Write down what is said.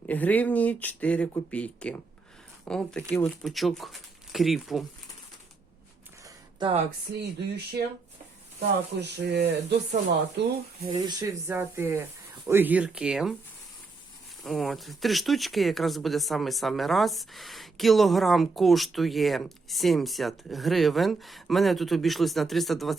Гривні 4 копійки. Ось такий от пучок кріпу. Так, слідуюче. Також до салату вирішив взяти огірки. От, три штучки якраз буде саме-саме раз. Кілограм коштує 70 гривень. Мене тут обійшлось на 320.